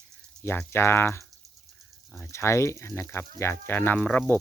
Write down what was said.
อยากจะ ใช้นะครับ อยากจะนำระบบ